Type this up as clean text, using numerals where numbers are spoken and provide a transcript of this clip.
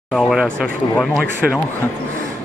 Alors voilà, ça je trouve vraiment excellent.